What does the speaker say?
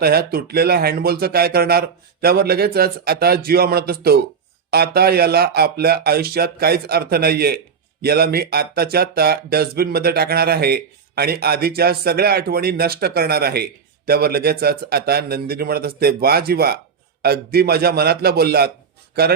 ह्या तुटलेल्या हँडबॉलचं काय करणार? त्यावर लगेचच आता जीवा म्हणत असतो, आता याला आपल्या आयुष्यात काहीच अर्थ नाहीये, याला मी आत्ताच्या आत्ता डस्टबिनमध्ये टाकणार आहे आणि आधीच्या सगळ्या आठवणी नष्ट करणार आहे. त्यावर लगेचच आता नंदिनी म्हणत असते, वा जीवा, अगदी माझ्या मनातलं बोललात, कारण.